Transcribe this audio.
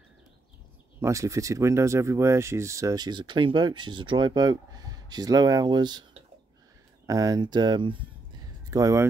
Nicely fitted windows everywhere. She's a clean boat, she's a dry boat, she's low hours, and guy who